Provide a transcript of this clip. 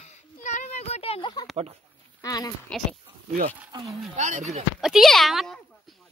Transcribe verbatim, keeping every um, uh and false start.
పట్టుకో. ఇదిగో. తీయలే.